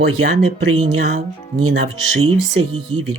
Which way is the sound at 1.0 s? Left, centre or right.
Right.